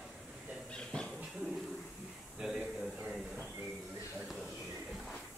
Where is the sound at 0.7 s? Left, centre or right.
Centre.